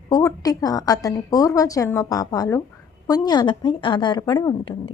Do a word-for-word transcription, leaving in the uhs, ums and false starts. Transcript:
పూర్తిగా అతని పూర్వజన్మ పాపాలు, పుణ్యాలపై ఆధారపడి ఉంటుంది.